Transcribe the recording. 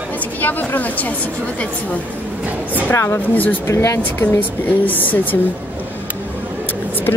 Я выбрала часики вот эти вот. Справа внизу с бриллиантиками, с этим, с.